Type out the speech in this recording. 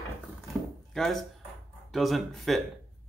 Guys, doesn't fit.